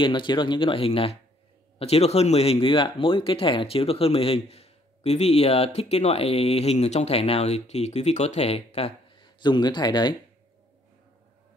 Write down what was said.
Nó chiếu được những cái loại hình này. Nó chiếu được hơn 10 hình quý vị ạ. Mỗi cái thẻ chiếu được hơn 10 hình. Quý vị thích cái loại hình ở trong thẻ nào thì quý vị có thể dùng cái thẻ đấy.